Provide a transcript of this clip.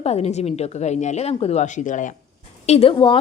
15 മിനിറ്റൊക്കെ കഴിഞ്ഞാൽ നമുക്കിത് വാഷ് ചെയ്ത് കളയാം. ഇത് വാഷ്